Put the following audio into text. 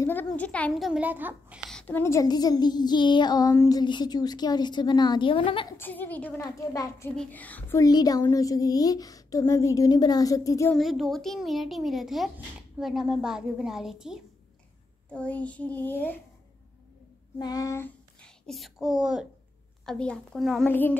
मतलब मुझे टाइम तो मिला था, तो मैंने जल्दी जल्दी ये जल्दी से चूज़ किया और इससे बना दिया, वरना मैं अच्छे से वीडियो बनाती और बैटरी भी फुल्ली डाउन हो चुकी थी तो मैं वीडियो नहीं बना सकती थी और मुझे 2-3 मिनट ही मिले थे, वरना मैं बाद में बना लेती। तो इसीलिए मैं इसको अभी आपको नॉर्मली।